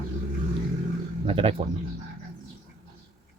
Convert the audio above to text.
น่าจะได้ผล